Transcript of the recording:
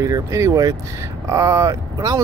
Anyway, when I was